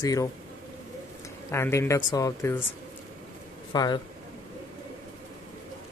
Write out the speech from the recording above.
0 and the index of this 5.